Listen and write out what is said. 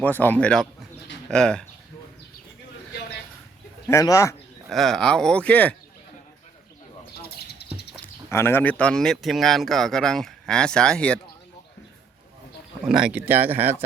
บ่ซ่อมให้ดอก เออ เห็นปะเออเอาโอเค เอานะครับนี่ตอนนี้ทีมงานก็กำลังหาสาเหตุ หัวหน้ากิจจาก็หา